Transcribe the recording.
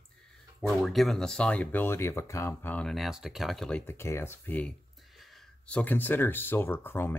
Where we're given the solubility of a compound and asked to calculate the KSP. So consider silver chromate.